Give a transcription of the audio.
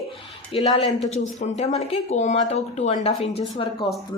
ఇలా లెంత్ చూసుకుంటే మనకి గోమాత ఒక 2.5 ఇంచెస్ వరకు వస్తుంది.